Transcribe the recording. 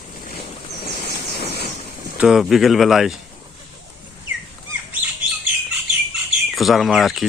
তো বিকেলবেলায় পূজার মা আর কি।